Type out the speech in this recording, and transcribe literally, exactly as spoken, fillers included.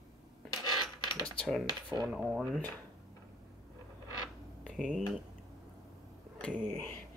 Let's turn the phone on. Okay. Okay.